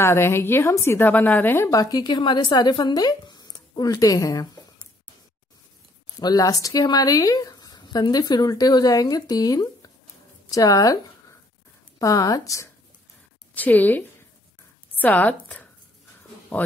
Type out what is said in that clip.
रहे हैं, ये हम सीधा बना रहे हैं, बाकी के हमारे सारे फंदे उल्टे हैं। और लास्ट के हमारे ये फंदे फिर उल्टे हो जाएंगे। 3 4 5 6 7 और।